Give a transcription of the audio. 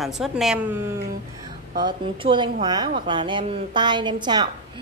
Sản xuất nem chua Thanh Hóa hoặc là nem tai, nem chạo.